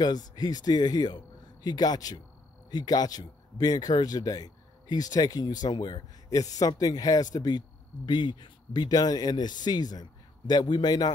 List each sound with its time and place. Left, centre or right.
0.0 s speech: left